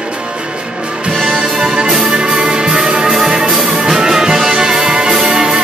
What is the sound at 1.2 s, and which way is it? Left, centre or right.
Music, centre.